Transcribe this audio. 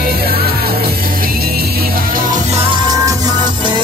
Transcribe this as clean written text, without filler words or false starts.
Viva la mamma.